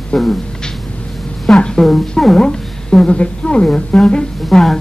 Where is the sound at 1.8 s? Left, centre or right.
Centre.